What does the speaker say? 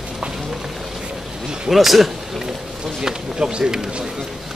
Bu nasıl? Bu çok sevimli.